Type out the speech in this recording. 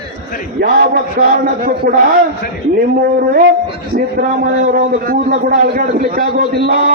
ಯಾವ ಕಾರಣಕ್ಕೂ ಕೂಡ ನಿಮ್ಮೂರು ಸಿದ್ದರಾಮಯ್ಯವರ ಒಂದು ಕೂದಲ ಕೂಡ ಅಲುಗಾಡಿಸ್ಲಿಕ್ಕೆ ಆಗೋದಿಲ್ಲ.